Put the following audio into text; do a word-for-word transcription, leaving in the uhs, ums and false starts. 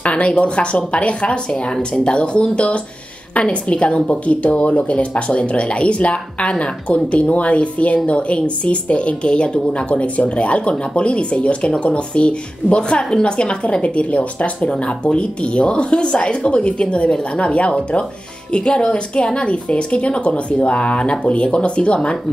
Ana y Borja son pareja, se han sentado juntos, han explicado un poquito lo que les pasó dentro de la isla. Ana continúa diciendo e insiste en que ella tuvo una conexión real con Napoli. Dice, yo es que no conocí... Borja no hacía más que repetirle, ostras, pero Napoli, tío, ¿sabes? Como diciendo de verdad, no había otro. Y claro, es que Ana dice, es que yo no he conocido a Napoli, he conocido a Man-